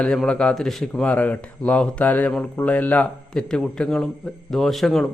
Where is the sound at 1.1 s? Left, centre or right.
Centre.